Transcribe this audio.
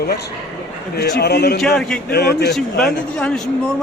Bir çiftliğin iki erkekleri, onun için ben de diyeceğim hani şimdi normal.